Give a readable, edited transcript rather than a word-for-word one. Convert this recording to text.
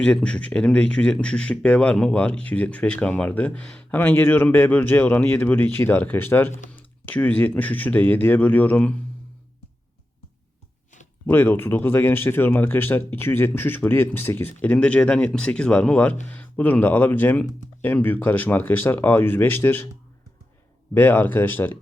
273. Elimde 273'lük B var mı? Var. 275 gram vardı. Hemen geliyorum, B bölü C oranı 7 bölü 2 idi arkadaşlar. 273'ü de 7'ye bölüyorum. Burayı da 39'da genişletiyorum arkadaşlar. 273 bölü 78. Elimde C'den 78 var mı? Var. Bu durumda alabileceğim en büyük karışım arkadaşlar A 105'tir. B arkadaşlar.